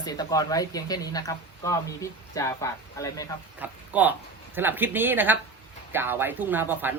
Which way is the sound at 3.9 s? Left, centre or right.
Centre.